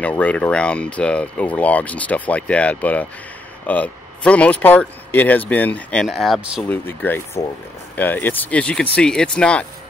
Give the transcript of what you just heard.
Rode it around over logs and stuff like that. But for the most part, it has been an absolutely great four-wheeler. It's, as you can see, it's not